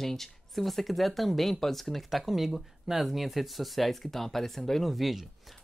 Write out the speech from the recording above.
Gente, se você quiser também pode se conectar comigo nas minhas redes sociais que estão aparecendo aí no vídeo.